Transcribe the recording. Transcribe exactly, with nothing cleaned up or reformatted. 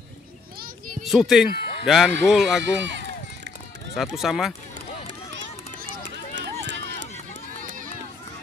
Shooting dan gol Agung. Satu sama.